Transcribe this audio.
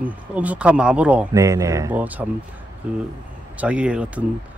엄숙한 마음으로 네네. 뭐 참 그 자기의 어떤.